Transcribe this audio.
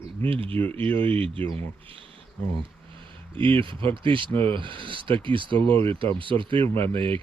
Мільдю і оїдіуму. От. І фактично такі столові там сорти в мене, які.